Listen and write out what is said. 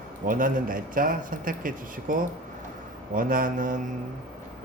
원하는 날짜 선택해 주시고 원하는